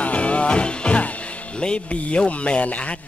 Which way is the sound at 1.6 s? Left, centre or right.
Left.